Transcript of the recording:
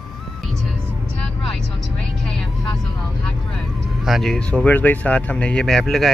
Meters, turn right onto AKM Fazl ul Haq Road. हाँ जी, सो viewers भाई साथ हमने ये मैप लगाया।